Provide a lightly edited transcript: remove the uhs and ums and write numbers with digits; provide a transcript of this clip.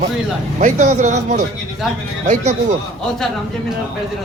ಇಲ್ಲ. ಮೈಕ್ ತಗೋ sir, announce ಮಾಡು. ಮೈಕ್ ಕೂಗು. ಹೌದು ಸರ್, ನಮ್ಮ ಜಮೀನಲ್ಲಿ ಬೆಳೆದಿರೋ.